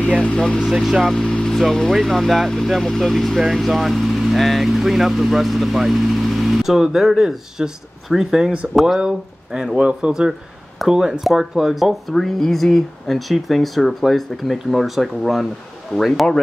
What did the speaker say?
Yet from the Sixx shop, so we're waiting on that, but then we'll throw these bearings on and clean up the rest of the bike. So there it is, just three things: oil and oil filter, coolant and spark plugs. All three easy and cheap things to replace that can make your motorcycle run great.